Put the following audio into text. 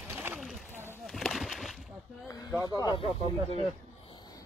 Da, tam.